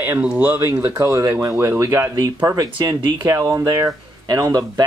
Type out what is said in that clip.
I am loving the color they went with. We got the Perfect 10 decal on there, and on the back.